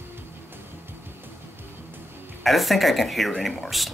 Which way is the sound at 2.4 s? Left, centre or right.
Centre.